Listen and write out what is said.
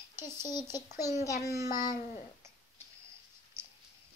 To see the Queen and Monk.